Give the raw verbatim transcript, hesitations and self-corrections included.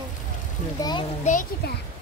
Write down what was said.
दे, दे किती?